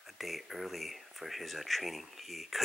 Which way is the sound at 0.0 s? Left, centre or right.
Centre.